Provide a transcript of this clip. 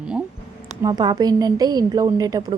మా పాప ఏంటంటే ఇంట్లో ఉండేటప్పుడు.